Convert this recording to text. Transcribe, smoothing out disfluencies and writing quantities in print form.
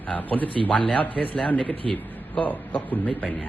พ้น 14 วันแล้ว test แล้ว negative ก็คุณไม่ไปเนี่ย